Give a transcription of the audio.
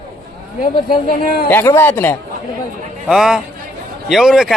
ఎక్కడ పోయి అతనే? ఎవరు?